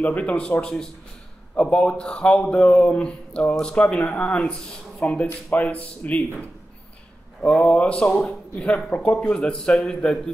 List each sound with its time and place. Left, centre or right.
0.0 s a man's voice: left
7.4 s speech: centre